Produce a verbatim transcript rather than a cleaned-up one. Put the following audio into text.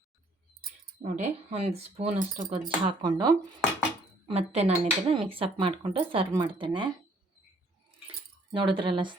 ನೋಡಿ, ಒಂದು ಸ್ಪೂನಷ್ಟು ಗೊಜ್ಜು ಹಾಕ್ಕೊಂಡು ಮತ್ತೆ ನಾನು ಇದನ್ನು ಮಿಕ್ಸಪ್ ಮಾಡಿಕೊಂಡು ಸರ್ವ್ ಮಾಡ್ತೇನೆ. ನೋಡಿದ್ರಲ್ಲ.